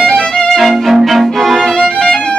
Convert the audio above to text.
(no speech)